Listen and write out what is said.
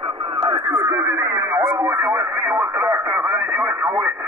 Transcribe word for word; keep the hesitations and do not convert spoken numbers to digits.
Забери, Володя, возьми вон трактор, заведи свой.